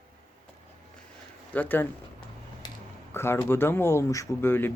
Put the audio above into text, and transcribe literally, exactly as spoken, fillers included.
Zaten kargoda mı olmuş bu böyle?